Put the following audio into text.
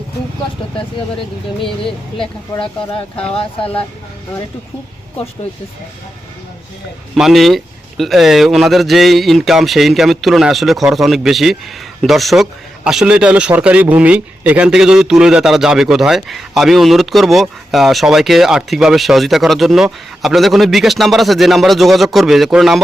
খুব কষ্ট হতেছে আবার এই দুটো মেয়ের লেখাপড়া করা, খাওয়া চালা, আমার একটু খুব কষ্ট হইতেছে। মানে ওনাদের যে ইনকাম, সেই ইনকামের তুলনায় আসলে খরচ অনেক বেশি। দর্শক, আসলে এটা হলো সরকারি ভূমি, এখান থেকে যদি তুলে দেয় তারা যাবে কোথায়? আমি অনুরোধ করব সবাইকে আর্থিকভাবে সহযোগিতা করার জন্য। আপনাদের কোনো বিকাশ নাম্বার আছে যে নাম্বারে যোগাযোগ করবে? যে কোনো নাম্বার?